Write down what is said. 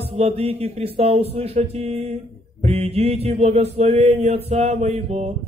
Владыки Христа услышати: «Приидите, благословени Отца моего,